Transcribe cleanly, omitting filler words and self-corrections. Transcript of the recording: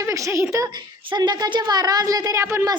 पेक्षा इथं संध्याकाळच्या 12 वाजले तरी आपण.